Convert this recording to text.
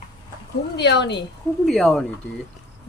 คุ้มเดียวนี่ คุ้มเดียวนี่ติ